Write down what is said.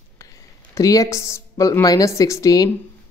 3x minus 16.